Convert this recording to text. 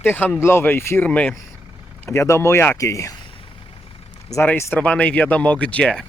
Handlowej firmy wiadomo jakiej, zarejestrowanej wiadomo gdzie.